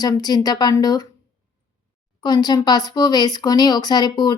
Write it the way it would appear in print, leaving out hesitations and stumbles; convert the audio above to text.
కొంచెం చింతపండు, కొంచెం పసుపు వేసుకొని ఒకసారి.